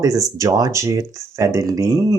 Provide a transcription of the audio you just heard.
This is Jojit Fedelin.